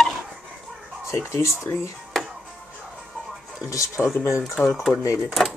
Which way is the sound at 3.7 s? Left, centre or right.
Left.